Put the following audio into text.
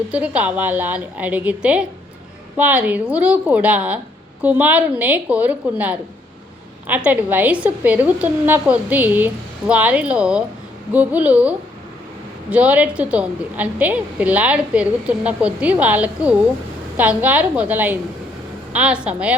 కూతురు కావాలా అని అడిగితే వారిరువురు కూడా కుమారుణ్ణే కోరుకున్నారు. అతడి వయసు పెరుగుతున్న కొద్దీ వారిలో గుబులు జోరెత్తుతోంది. అంటే పిల్లాడు పెరుగుతున్న కొద్దీ వాళ్ళకు కంగారు మొదలైంది. ఆ సమయం.